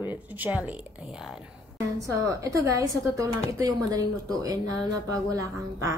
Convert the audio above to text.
Jelly. Ayan. So, ito guys, sa totoo lang, ito yung madaling lutuin, lalo na pag wala kang time.